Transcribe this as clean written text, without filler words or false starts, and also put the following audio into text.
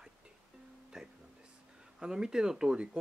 入っているタイプなんです。見ての通り、